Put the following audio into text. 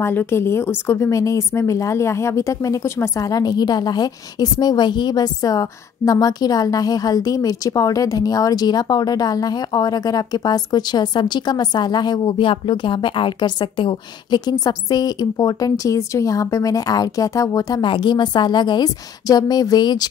आलू के लिए, उसको भी मैंने इसमें मिला लिया है। अभी तक मैंने कुछ मसाला नहीं डाला है इसमें, वही बस नमक ही डालना है, हल्दी, मिर्ची पाउडर, धनिया और जीरा पाउडर डालना है। और अगर आपके पास कुछ सब्जी का मसाला है वो भी आप लोग यहाँ पे ऐड कर सकते हो। लेकिन सबसे इम्पोर्टेंट चीज़ जो यहाँ पे मैंने ऐड किया था वो था मैगी मसाला गाइस। जब मैं वेज